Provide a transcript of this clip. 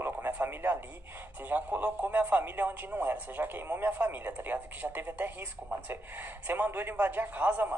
Colocou minha família ali, você já colocou minha família onde não era, você já queimou minha família, tá ligado? Que já teve até risco, mano. Você mandou ele invadir a casa, mano.